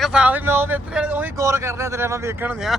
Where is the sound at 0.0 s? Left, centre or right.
Centre.